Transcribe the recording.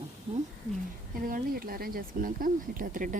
ఇదిగోండి, ఇట్లా అరేంజ్ చేసుకున్నాక ఇట్లా థ్రెడ్.